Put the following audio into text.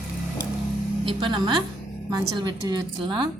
இப்போ நம்ம மஞ்சள் வெட்டி வெட்டலாம்.